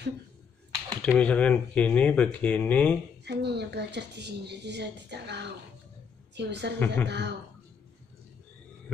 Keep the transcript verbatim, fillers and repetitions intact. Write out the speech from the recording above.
Jadi misalkan begini, begini. Saya hanya belajar di sini, jadi saya tidak tahu. Si besar tidak tahu.